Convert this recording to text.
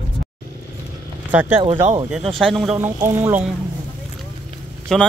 Sao chạy ô rau chứ tôi sai nông rau nông công nông lông. Cho nó.